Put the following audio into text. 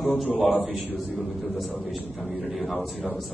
Go through a lot of issues even within the South Asian community and outside of the